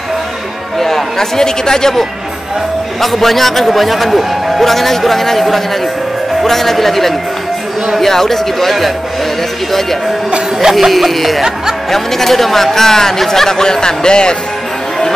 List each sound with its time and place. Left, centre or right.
0.7 s speech: centre
3.0 s a man's voice: centre
10.6 s a man's voice: centre; by 14.3 s left